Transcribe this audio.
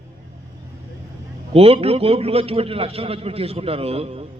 కోట్లు కోట్లు ఖర్చు పెట్టి, లక్షలు ఖర్చు పెట్టి చేసుకుంటారు.